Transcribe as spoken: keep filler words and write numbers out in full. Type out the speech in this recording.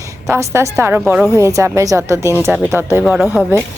তো আস্তে আস্তে আরও বড় হয়ে যাবে, যত দিন যাবে ততই বড় হবে।